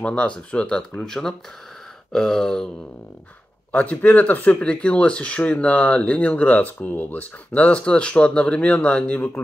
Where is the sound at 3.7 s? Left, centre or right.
Left.